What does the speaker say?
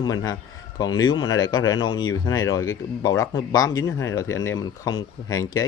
Mình ha. Còn nếu mà nó đã có rễ non nhiều thế này rồi, cái bầu đất nó bám dính như thế này rồi thì anh em mình không hạn chế.